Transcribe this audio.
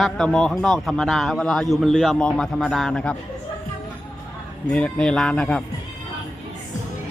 ครับแต่มองข้างนอกธรรมดา เวลาอยู่บนเรือมองมาธรรมดานะครับ นี่ในร้านนะครับ